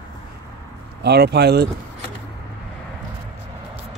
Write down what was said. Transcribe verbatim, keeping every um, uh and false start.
Autopilot.